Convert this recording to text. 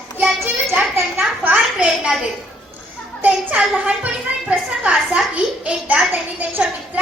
यांचे विचार त्यांना फार प्रेरणा देत. त्यांच्या लहानपणीचा एक प्रसंग असा की एकदा त्यांनी त्यांच्या मित्रा